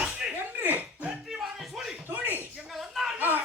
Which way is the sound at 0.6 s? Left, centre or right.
Right.